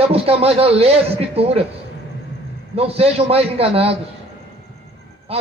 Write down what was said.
Buscar mais a ler as Escrituras. Não sejam mais enganados.